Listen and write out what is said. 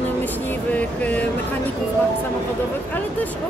Myśliwych, mechaników samochodowych, ale też o